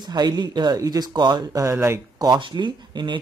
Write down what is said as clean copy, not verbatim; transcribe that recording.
Highly, it is costly in nature.